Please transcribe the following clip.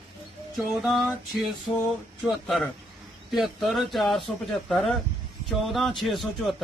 14674, 73475 14674۔